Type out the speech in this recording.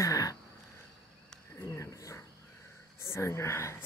Sunrise.